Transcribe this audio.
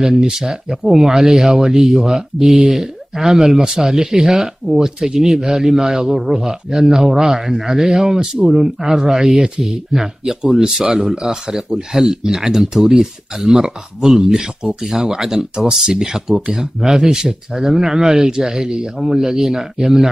النساء، يقوم عليها وليها بعمل مصالحها وتجنيبها لما يضرها، لأنه راع عليها ومسؤول عن رعيته. نعم. يقول سؤاله الآخر، يقول: هل من عدم توريث المرأة ظلم لحقوقها وعدم توصي بحقوقها؟ ما في شك، هذا من أعمال الجاهلية، هم الذين يمنعون.